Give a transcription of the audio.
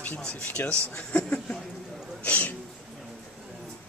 Rapide, c'est efficace.